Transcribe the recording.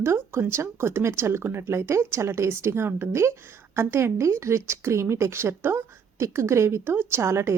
కొంచెం కొత్తిమీర చల్లుకున్నట్లయితే చాలా టేస్టీగా ఉంటుంది. అంతే అండి, రిచ్ క్రీమీ టెక్స్చర్తో థిక్ గ్రేవీతో చాలా.